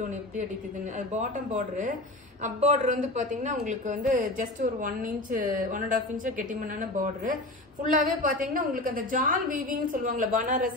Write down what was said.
எப்படி அடிக்குதுன்னு. அது பாட்டம் பார்டரு, அப் பார்டர் வந்து பார்த்தீங்கன்னா உங்களுக்கு வந்து ஜஸ்ட் ஒரு 1 இன்ச் 1.5 இன்ச் கெட்டிமனான பார்டரு. ஃபுல்லாகவே பார்த்தீங்கன்னா உங்களுக்கு அந்த ஜால் வீவிங்னு சொல்லுவாங்களே பனாரஸ்.